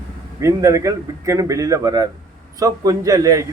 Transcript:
விந்தணுக்கள் விக்குன்னு வெளியில் வராது. ஸோ கொஞ்சம்.